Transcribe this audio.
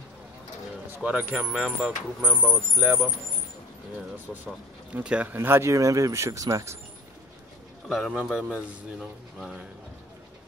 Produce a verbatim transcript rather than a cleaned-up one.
Yeah, Skwatta Kamp member, group member with Flabba. Yeah, that's what's up. Okay, and how do you remember him, Sugar Smacks? Well, I remember him as, you know, my